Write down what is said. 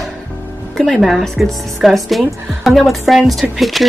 Look at my mask, it's disgusting. Hung out with friends, took pictures.